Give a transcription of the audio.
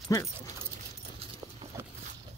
Come here.